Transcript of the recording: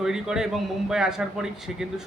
তৈরি করে এবং মুম্বাই আসার পরই সে কিন্তু।